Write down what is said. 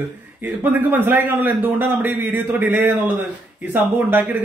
ഇപ്പൊ നിങ്ങൾക്ക് മനസ്സിലായി കാണുമല്ലോ എന്തുകൊണ്ടാണ് നമ്മുടെ ഈ വീഡിയോ ഇത്ര ഡിലേ എന്നുള്ളത്. ഈ സംഭവം ഉണ്ടാക്കിയെടുക്കാൻ.